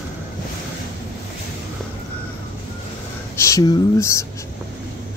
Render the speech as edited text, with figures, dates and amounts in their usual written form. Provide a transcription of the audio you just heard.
Shoes.